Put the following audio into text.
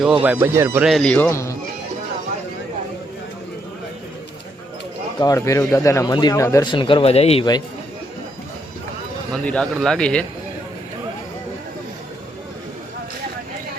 જો ભાઈ, બજાર ભરાયેલી હો. કાળ ભૈરવ દાદાના મંદિરના દર્શન કરવા જઈએ ભાઈ. મંદિર આગળ લાગે છે.